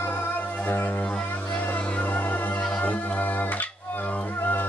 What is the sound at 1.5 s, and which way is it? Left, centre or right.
Music, left.